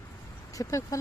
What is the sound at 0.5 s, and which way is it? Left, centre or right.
Speech, left.